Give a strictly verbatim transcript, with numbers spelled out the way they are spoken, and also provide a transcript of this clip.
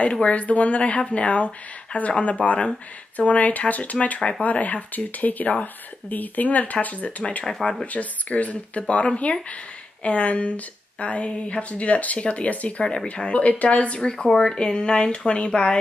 Whereas the one that I have now has it on the bottom. So when I attach it to my tripod, I have to take it off the thing that attaches it to my tripod, which just screws into the bottom here. And I have to do that to take out the S D card every time. It does record in nine twenty by